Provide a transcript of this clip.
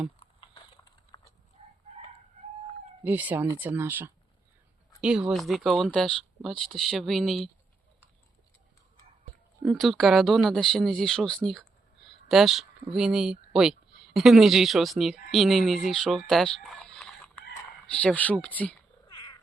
Вівсяниця наша. І гвоздика вон теж, бачите, ще в інеї. Тут карадона, де ще не зійшов сніг. Теж в інеї. Ой, не зійшов сніг. Іней не зійшов теж. Ще в шубці.